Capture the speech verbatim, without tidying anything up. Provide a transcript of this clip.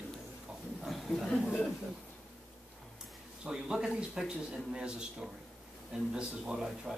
They would call it. So you look at these pictures and there's a story. And this is what I try.